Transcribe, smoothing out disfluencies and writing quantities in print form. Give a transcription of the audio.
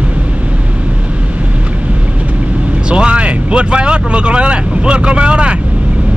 Số 2 vượt Vios, vượt con Vios này, vượt con Vios này.